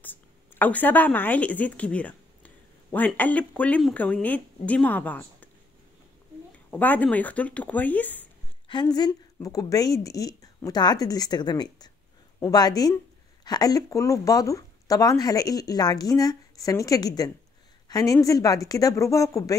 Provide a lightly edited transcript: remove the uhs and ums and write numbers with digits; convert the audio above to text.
أو 7 معالق زيت كبيرة، وهنقلب كل المكونات دي مع بعض. وبعد ما يختلطوا كويس هنزل بكوباية دقيق متعدد الاستخدامات، وبعدين هقلب كله في بعضه. طبعا هلاقي العجينة سميكة جدا. هننزل بعد كده بربع كوباية.